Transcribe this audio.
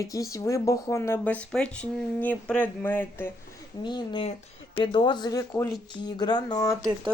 Якісь вибухонебезпечні предмети, міни, підозрі кульки, гранати.